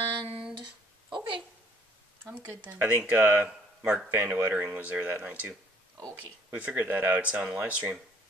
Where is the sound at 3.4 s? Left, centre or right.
Centre.